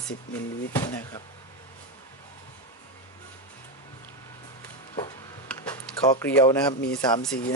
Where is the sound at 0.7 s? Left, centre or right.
Centre.